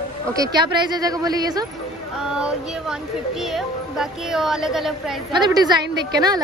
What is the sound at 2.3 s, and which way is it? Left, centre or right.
Speech, centre.